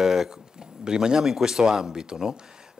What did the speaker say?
Rimaniamo in questo ambito, no?